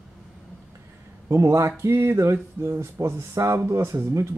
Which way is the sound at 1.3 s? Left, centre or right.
Right.